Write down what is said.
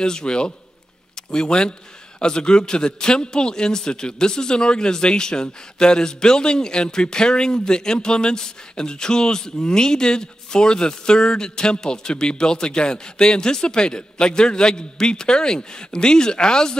Israel, we went as a group to the Temple Institute. This is an organization that is building and preparing the implements and the tools needed for the third temple to be built again. They anticipate it, like they're preparing. And these, as